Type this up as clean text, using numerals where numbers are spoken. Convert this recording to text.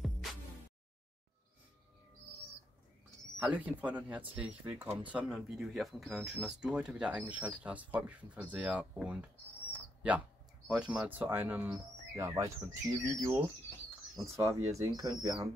Hallöchen Freunde und herzlich willkommen zu einem neuen Video hier auf dem Kanal. Schön, dass du heute wieder eingeschaltet hast. Freut mich auf jeden Fall sehr. Und ja, heute mal zu einem weiteren Tiervideo. Und zwar, wie ihr sehen könnt, wir haben